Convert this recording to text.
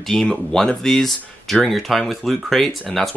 Redeem one of these during your time with Lootcrates, and that's